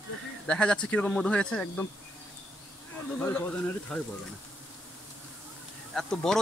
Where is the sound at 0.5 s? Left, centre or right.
Centre.